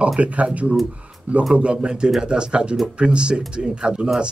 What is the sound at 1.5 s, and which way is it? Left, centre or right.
Speech, right.